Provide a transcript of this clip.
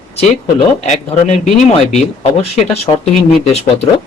Check হলো এক ধরনের বিনিময় বিল, অবশ্যই এটা শর্তহীন নির্দেশপত্র।